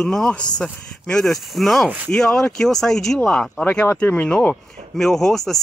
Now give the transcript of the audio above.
Nossa, meu Deus. Não, e a hora que eu saí de lá, a hora que ela terminou, meu rosto assim.